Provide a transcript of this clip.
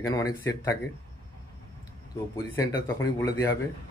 এখানে অনেক সেট থাকে, তো পজিশনটা তখনই বলে দেওয়া হবে।